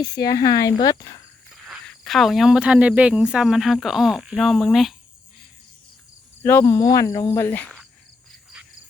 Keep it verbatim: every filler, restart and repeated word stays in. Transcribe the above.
เสียหายเบิด เข่ายังบ่ทันได้เบ่งซ้ำมันหักก็ออกพี่น้องเบิ่งแน่ ล่มม่วนลงเบิดเลย